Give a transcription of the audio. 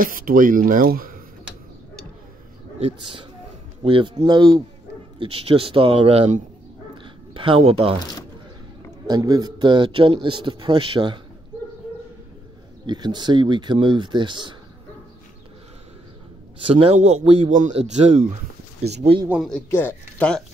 Left wheel now, it's just our power bar, and with the gentlest of pressure you can see we can move this. So now what we want to do is we want to get that.